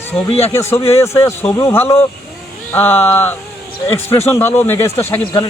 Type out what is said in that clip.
ছবি একে ছবি হয়েছে, ছবিও ভালো, এক্সপ্রেশন ভালো মেগাস্টার শাকিব খানের।